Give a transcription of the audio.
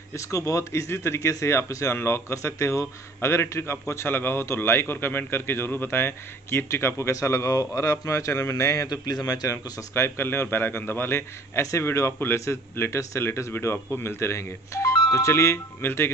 इसको बहुत ईजिली तरीके से आप इसे अनलॉक कर सकते हो। अगर ये ट्रिक आपको अच्छा लगा हो तो लाइक और कमेंट करके ज़रूर बताएं कि ये ट्रिक आपको कैसा लगा हो। और आप हमारे चैनल में नए हैं तो प्लीज़ हमारे चैनल को सब्सक्राइब कर लें और बेल आइकन दबा लें। ऐसे वीडियो आपको लेटेस्ट से लेटेस्ट वीडियो आपको मिलते रहेंगे। तो चलिए मिलते हैं।